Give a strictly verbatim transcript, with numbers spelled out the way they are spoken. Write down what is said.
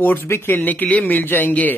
Sports भी खेलने के लिए मिल जाएंगे।